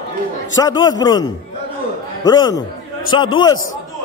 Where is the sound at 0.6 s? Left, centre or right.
Centre.